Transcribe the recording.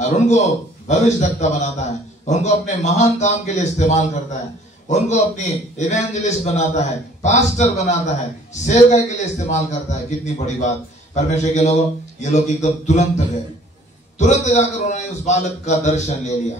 और उनको भविष्यवक्ता बनाता है, उनको अपने महान काम के लिए इस्तेमाल करता है, उनको अपनी इवेंजलिस्ट बनाता है, पास्टर बनाता है, सेवकाई के लिए इस्तेमाल करता है। कितनी बड़ी बात। परमेश्वर के लोगों, ये लोग एकदम तुरंत गए, तुरंत जाकर उन्होंने उस बालक का दर्शन ले लिया।